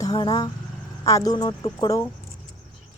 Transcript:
ધાણા, આદુનો ટુકડો.